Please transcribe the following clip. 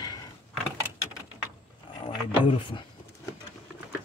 All right, beautiful.